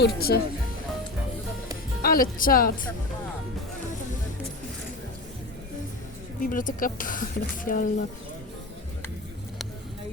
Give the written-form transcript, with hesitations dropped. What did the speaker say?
Kurczę. Ale czad. Biblioteka parafialna.